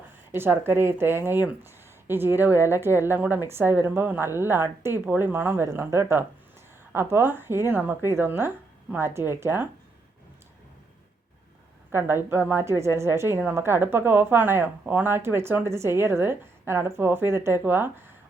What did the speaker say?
ഈ ശർക്കരയും തേങ്ങയും ഈ ജീരകവും ഏലക്കയും എല്ലാം കൂടെ മിക്സായി വരുമ്പോൾ നല്ല അടിപൊളി മണം വരുന്നുണ്ട് കേട്ടോ. അപ്പോൾ ഇനി നമുക്ക് ഇതൊന്ന് മാറ്റി വയ്ക്കാം. കണ്ടോ, ഇപ്പോൾ മാറ്റി വെച്ചതിന് ശേഷം ഇനി നമുക്ക് അടുപ്പൊക്കെ ഓഫാണയോ, ഓണാക്കി വെച്ചുകൊണ്ട് ഇത് ചെയ്യരുത്. ഞാൻ അടുപ്പ് ഓഫ് ചെയ്തിട്ടേക്കുവാ.